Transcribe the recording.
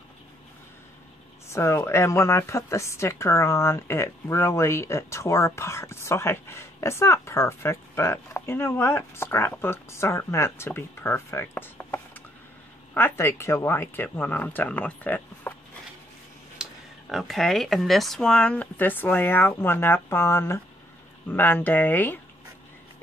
So, and when I put the sticker on, it tore apart. So it's not perfect, but you know what? Scrapbooks aren't meant to be perfect. I think you'll like it when I'm done with it. Okay, and this one, this layout went up on Monday.